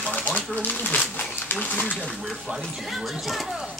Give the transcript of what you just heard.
By Arthur and the Invisibles. In theaters everywhere, Friday, January 12th.